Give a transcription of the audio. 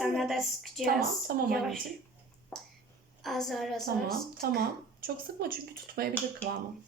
Sana da sıkacağız. Tamam Yavaş. anneciğim. Azar azar. Tamam. Çok sıkma çünkü tutmayabilir kıvamı.